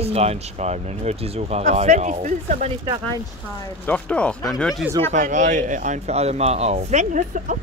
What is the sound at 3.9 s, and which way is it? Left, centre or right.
Speech, centre.